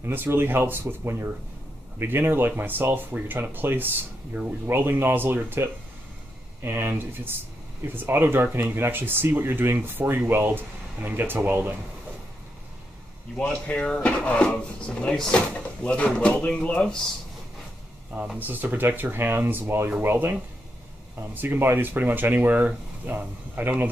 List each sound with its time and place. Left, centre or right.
0.0 s speech: right
4.3 s speech: centre
4.6 s speech: right
13.4 s speech: centre
18.4 s speech: right
21.4 s speech: right